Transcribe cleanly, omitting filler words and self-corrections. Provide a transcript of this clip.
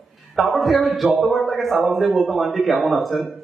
তারপর থেকে আমি যতবার তাকে সালাম দিয়ে বলতাম আন্টি কেমন আছেন,